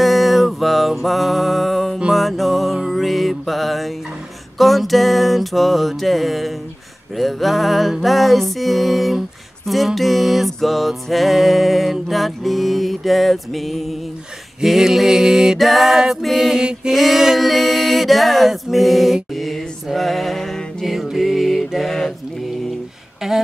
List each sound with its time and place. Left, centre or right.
0.0 s mantra: centre
2.1 s music: centre
19.3 s mantra: centre